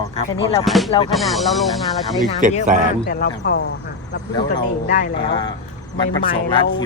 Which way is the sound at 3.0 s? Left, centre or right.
Left.